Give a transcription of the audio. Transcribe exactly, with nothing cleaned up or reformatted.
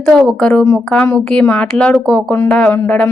ఒకరు ముఖాముఖి మాట్లాడుకోకుండా ఉండడం.